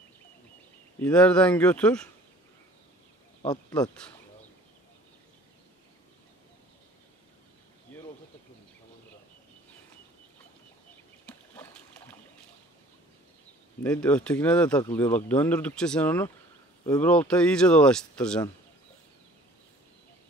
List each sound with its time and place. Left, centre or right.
1.0 s speech: centre
3.4 s speech: centre
11.2 s a sound: centre
13.8 s speech: centre